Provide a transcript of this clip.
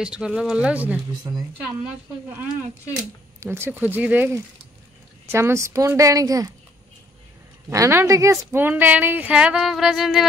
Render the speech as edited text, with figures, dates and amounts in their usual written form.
Test କଲ, ଭଲ ଲାଗୁଛି ନା? ଚାମଚ ଅଛି। ଅଛି, ଖୋଜିକି ଦେଖ। ଚାମଚ, ସ୍ପୁନଟେ ଆଣିକି ଖା। ଆଣ ଟିକେ ସ୍ପୁନଟେ ଆଣିକି ଖା। ତମେ ପୁରା ଯେମିତି।